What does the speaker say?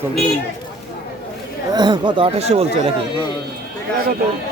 কত? 2800 বলছে নাকি?